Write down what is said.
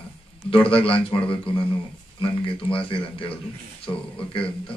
ದೊಡ್ಡದಾಗಿ ಲಾಂಚ್ ಮಾಡಬೇಕು ನಾನು, ನನಗೆ ತುಂಬಾ ಆಸೆ ಇದೆ ಅಂತ ಹೇಳಿದ್ರು. ಸೊ ಓಕೆ ಅಂತ.